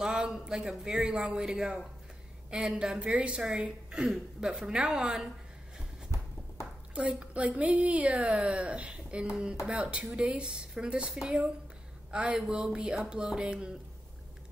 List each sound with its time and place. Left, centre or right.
0.0 s a man's voice: centre
7.0 s a woman's voice: centre